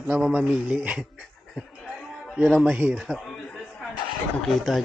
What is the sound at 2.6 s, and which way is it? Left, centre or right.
Speech, centre.